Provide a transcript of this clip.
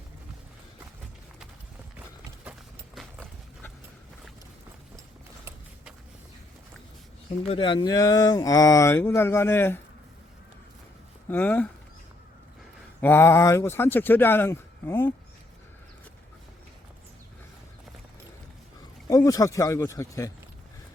순돌이 안녕. 아, 이거 잘 가네. 어? 와, 이거 산책 저리 하는, 어? 어이구, 착해, 아이고, 착해.